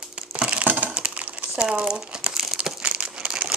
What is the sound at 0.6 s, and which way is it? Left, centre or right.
Crumpling, right.